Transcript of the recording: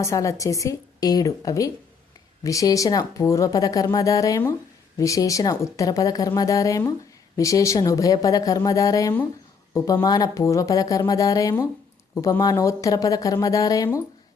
సమాసాలు వచ్చేసి 7. అవి విశేషణ పూర్వపద కర్మధారయము, విశేషణ ఉత్తరపద కర్మధారయము, విశేషణుభయపద కర్మధారయము, ఉపమాన పూర్వపద కర్మధారయము, ఉపమానోత్తరపద కర్మధారయము,